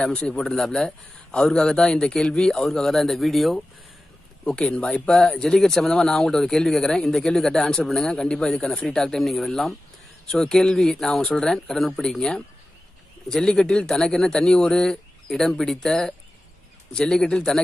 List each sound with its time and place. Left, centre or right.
0.2 s speech: centre
4.5 s speech: centre